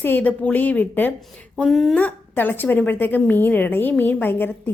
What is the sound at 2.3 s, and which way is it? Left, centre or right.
A woman's voice, left.